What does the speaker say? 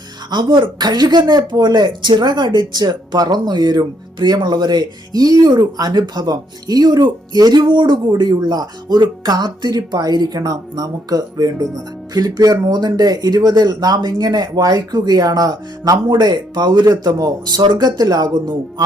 അവർ കഴുകനെ പോലെ ചിറകടിച്ച് പറന്നുയരും. പ്രിയമുള്ളവരെ, ഈ ഒരു അനുഭവം, ഈ ഒരു എരിവോടുകൂടിയുള്ള ഒരു കാത്തിരിപ്പായിരിക്കണം നമുക്ക് വേണ്ടുന്നത്. ഫിലിപ്പിയർ 3:20 നാം ഇങ്ങനെ വായിക്കുകയാണ്, നമ്മുടെ പൗരത്വമോ സ്വർഗത്തിലാകുന്നു.